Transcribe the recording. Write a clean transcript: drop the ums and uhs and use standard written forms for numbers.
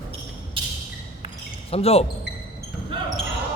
3점.